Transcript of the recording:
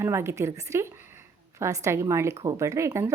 ನಿಧಾನವಾಗಿ ತಿರುಗಿಸ್ರಿ, ಫಾಸ್ಟಾಗಿ ಮಾಡ್ಲಿಕ್ಕೆ ಹೋಗಬೇಡ್ರಿ, ಯಾಕಂದ್ರೆ.